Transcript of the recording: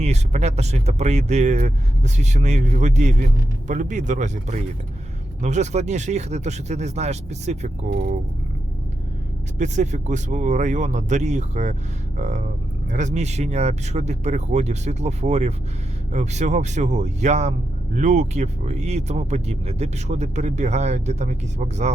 Понятно, що він там проїде, досвідчений водій, він по любій дорозі проїде. Но вже складніше їхати, то що ти не знаєш специфіку свого району, доріг, розміщення пішохідних переходів, світлофорів, всього-всього, ям, люків і тому подібне, де пішоходи перебігають, де там якийсь вокзал.